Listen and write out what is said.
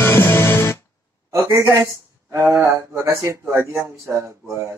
Oke guys, gua rasa itu aja yang bisa gua.